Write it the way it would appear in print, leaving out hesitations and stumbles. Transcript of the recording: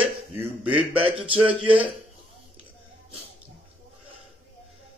You been back to church yet?